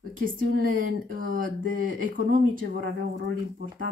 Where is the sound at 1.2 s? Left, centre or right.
Right.